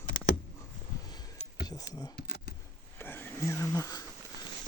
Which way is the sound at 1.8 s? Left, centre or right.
Left.